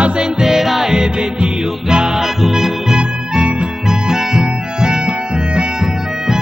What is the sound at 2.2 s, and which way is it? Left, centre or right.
Music, centre.